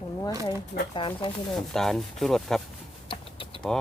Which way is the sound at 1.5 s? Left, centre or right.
Centre.